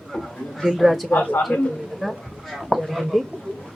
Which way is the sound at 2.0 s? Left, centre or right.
Centre.